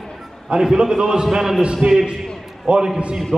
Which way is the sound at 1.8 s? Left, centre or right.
Right.